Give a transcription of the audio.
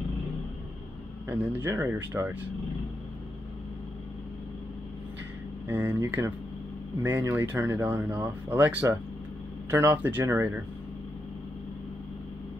And then the generator starts. And you can manually turn it on and off. Alexa, turn off the generator.